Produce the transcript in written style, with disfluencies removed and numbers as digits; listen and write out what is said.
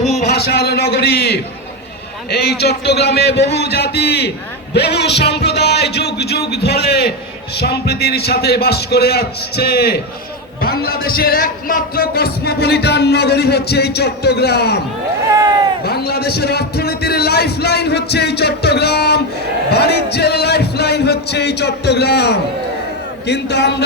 বহু ভাষার নগরী। এই চট্টগ্রামে বহু জাতি, বহু সম্প্রদায় যুগ যুগ ধরে সম্প্রীতির সাথে বাস করে আসছে। বাংলাদেশের একমাত্র কসমোপলিটান নগরী হচ্ছে এই চট্টগ্রাম। বাংলাদেশের অর্থনীতির লাইফ লাইন হচ্ছে এই চট্টগ্রাম, বাণিজ্যের লাইফ লাইন হচ্ছে এই চট্টগ্রাম। কিন্তু আমরা